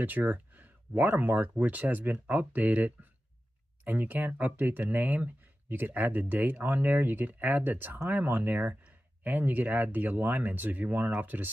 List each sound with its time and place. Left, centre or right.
0.0 s speech: right